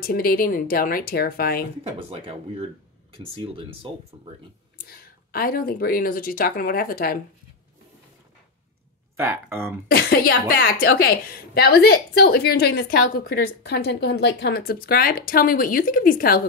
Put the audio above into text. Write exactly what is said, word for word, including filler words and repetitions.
Intimidating and downright terrifying. I think that was like a weird concealed insult from Brittany. I don't think Brittany knows what she's talking about half the time. Fact. Um. Yeah, what? Fact. Okay, that was it. So if you're enjoying this Calico Critters content, go ahead and like, comment, subscribe. Tell me what you think of these Calico